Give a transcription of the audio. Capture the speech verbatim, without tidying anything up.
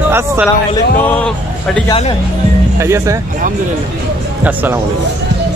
अस्सलाम वालेकुम। अड़ी क्या हाल है? खैरियत से? अल्हम्दुलिल्लाह। अस्सलाम वालेकुम।